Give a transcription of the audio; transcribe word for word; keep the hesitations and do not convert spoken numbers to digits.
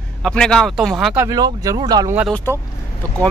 अपने गांव, तो वहाँ का व्लॉग जरूर डालूंगा दोस्तों। तो।